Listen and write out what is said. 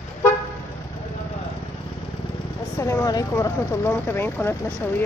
السلام عليكم ورحمة الله، متابعين قناة مشاوير.